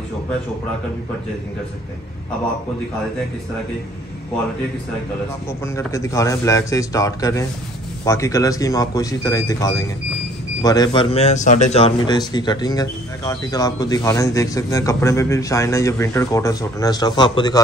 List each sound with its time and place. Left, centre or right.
5.8 s a man's voice: centre